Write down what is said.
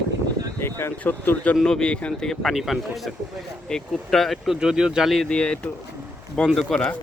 এখান 70 জন নবী এখান থেকে পানি পান করছেন। এই কূপটা একটু যদিও জ্বালিয়ে দিয়ে একটু বন্ধ করা।